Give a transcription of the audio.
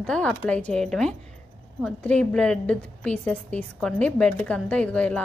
Apply చేయటమే. 3 bread pieces తీసుకోండి. బ్రెడ్కి అంతా ఇదిగో ఇలా.